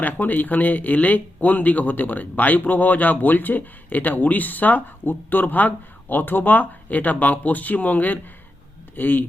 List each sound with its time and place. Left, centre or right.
0.0 s speech: left